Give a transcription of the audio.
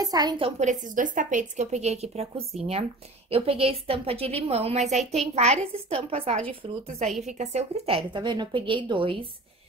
Começar, então, por esses dois tapetes que eu peguei aqui pra cozinha. Eu peguei estampa de limão, mas aí tem várias estampas lá de frutas, aí fica a seu critério, tá vendo? Eu peguei dois.